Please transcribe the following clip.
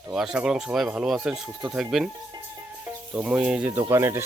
তো আশা করং সবাই ভালো আছেন, সুস্থ থাকবেন। তো মুই এই যে দোকানে এটা।